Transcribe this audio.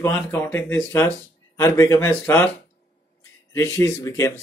On counting the stars or become a star. Rishis became